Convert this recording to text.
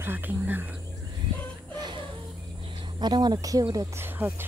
Plucking them. I don't want to kill her.